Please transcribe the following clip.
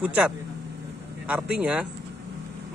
Pucat. Artinya.